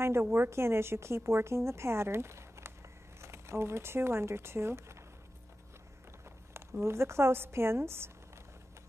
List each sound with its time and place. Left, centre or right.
0.0 s a woman's voice: right
6.8 s a woman's voice: right